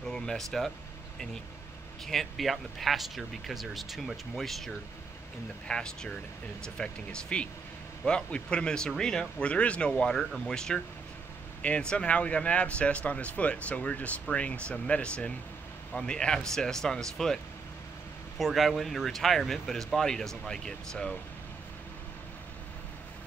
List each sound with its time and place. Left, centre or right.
0.0 s speech: centre
2.0 s speech: centre
9.5 s speech: left
18.4 s speech: centre